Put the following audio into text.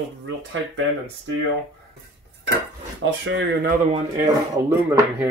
Real tight bend in steel. I'll show you another one in aluminum here.